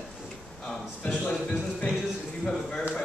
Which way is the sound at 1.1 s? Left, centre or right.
Centre.